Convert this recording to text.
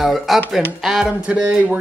Up and at 'em today. We're